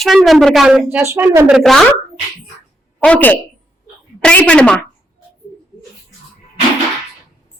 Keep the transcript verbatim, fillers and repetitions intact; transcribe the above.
ஜஸ்வந்த் வந்திருக்காங்க. ஜஸ்வந்த் வந்திருக்கான். Okay, try பண்ணுமா.